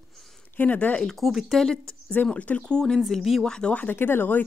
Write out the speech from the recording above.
هنا ده الكوب الثالث زي ما قلت لكم، ننزل بيه واحدة واحدة كده لغاية.